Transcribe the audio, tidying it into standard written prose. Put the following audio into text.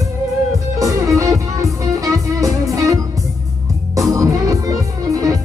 (no speech)